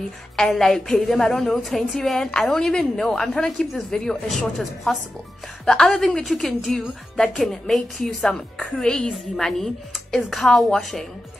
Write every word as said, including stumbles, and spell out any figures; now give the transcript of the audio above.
And like pay them, I don't know, twenty rand. I don't even know. I'm trying to keep this video as short as possible. The other thing that you can do that can make you some crazy money is car washing.